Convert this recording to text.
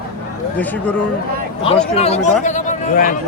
দেশি গরুর বয়স কিরকম এটা? জোয়ান।